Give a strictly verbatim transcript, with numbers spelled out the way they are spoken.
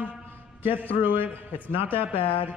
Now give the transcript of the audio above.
Get through it. It's not that bad.